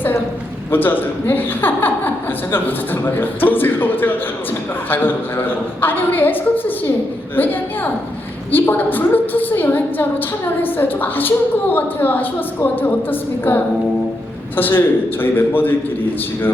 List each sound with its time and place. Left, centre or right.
0.7 s a woman's voice: left
8.5 s a woman's voice: left